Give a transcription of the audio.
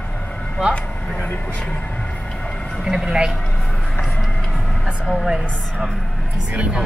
What? We're gonna be pushing. We're gonna be late. As always. We're gonna